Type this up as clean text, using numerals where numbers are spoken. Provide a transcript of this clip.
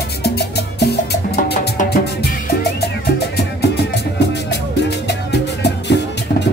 (no speech)